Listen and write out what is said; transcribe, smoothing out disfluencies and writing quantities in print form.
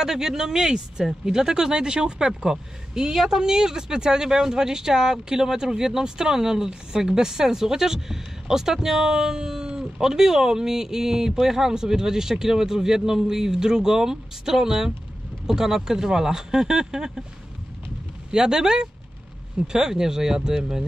Jadę w jedno miejsce i dlatego znajdę się w Pepco. I ja tam nie jeżdżę specjalnie, bo ja mam 20 km w jedną stronę, no to tak bez sensu. Chociaż ostatnio odbiło mi i pojechałam sobie 20 km w jedną i w drugą stronę po kanapkę drwala. Jadymy? Pewnie, że jadymy.